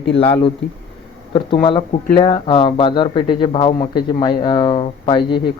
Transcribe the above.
लाल होती. तर तुम्हाला कुठल्या बाजारपेठेचे भाव मक्याचे पाहिजे हे.